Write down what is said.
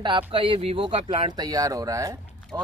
आपका ये वीवो का प्लांट तैयार हो रहा है।